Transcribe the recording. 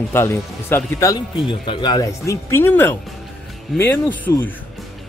Tá limpo. Esse lado aqui tá limpinho. Tá? Aliás, limpinho não. Menos sujo.